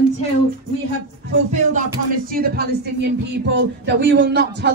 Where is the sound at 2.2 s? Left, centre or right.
Right.